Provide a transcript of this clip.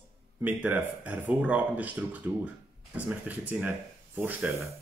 Mit einer hervorragenden Struktur. Das möchte ich jetzt Ihnen vorstellen.